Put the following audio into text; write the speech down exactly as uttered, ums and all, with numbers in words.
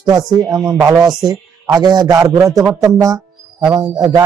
আছি এবং ভালো আছি। আগে গাড় ঘোরাইতে পারতাম না এবং।